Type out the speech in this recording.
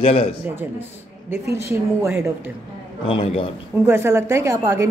Jealous. They're jealous. They feel she'll move ahead of them. Oh my God. उनको ऐसा लगता है कि आप आगे।